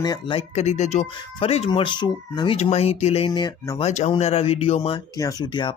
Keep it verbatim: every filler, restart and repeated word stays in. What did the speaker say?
Like કરી દેજો. ફરી જ મળશું નવી જ માહિતી લઈને નવા જ આવનારા વિડીયોમાં. ત્યાં સુધી આપ.